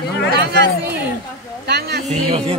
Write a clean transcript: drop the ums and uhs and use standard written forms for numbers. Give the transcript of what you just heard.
Tan así. Tan así.